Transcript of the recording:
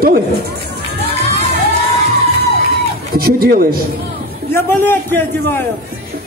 Готовы? Ты что делаешь? Я балетки одеваю.